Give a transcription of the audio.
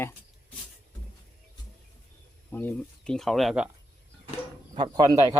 วันนี้กินข้าวแล้วก็ พักผ่อนได้ครับ